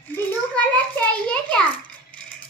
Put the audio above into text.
Blue colour चाहिए क्या?